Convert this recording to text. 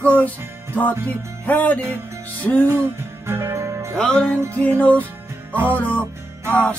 Totti, Hedi, Sue, Valentino's, all of us.